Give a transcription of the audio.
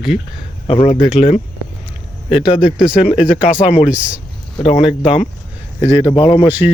কি আপনারা দেখলেন, এটা দেখতেছেন এই যে কাঁচা মরিচ, এটা অনেক দাম। এই যে এটা 12 মাসি।